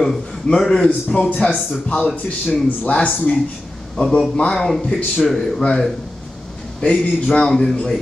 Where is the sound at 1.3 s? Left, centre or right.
Left.